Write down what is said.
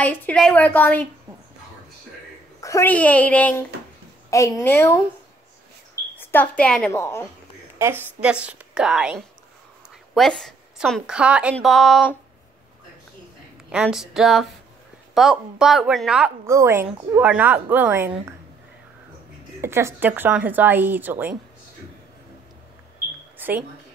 Guys, today we're going to be creating a new stuffed animal. It's this guy with some cotton ball and stuff. But we're not gluing. We're not gluing. It just sticks on his eye easily. See?